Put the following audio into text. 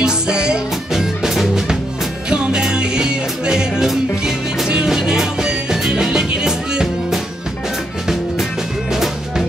You say, come down here, baby, give it to me that way, lickety split.